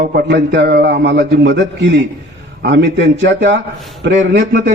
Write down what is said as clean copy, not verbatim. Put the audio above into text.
पाटलांनी त्यावेळेला आम्हाला जी मदत केली, आम्ही त्यांच्या त्या प्रेरणेतनं.